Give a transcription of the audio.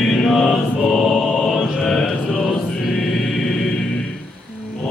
Нас, Боже, зрости.